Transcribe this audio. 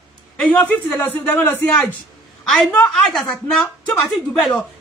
Èèyàn 50 lẹ lọ sí hajj. I know hajj as at now, tí ó bá ti jù bẹ́ẹ̀ lọ.